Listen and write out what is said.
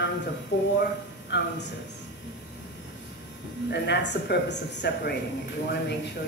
To 4 ounces. And that's the purpose of separating it. You want to make sure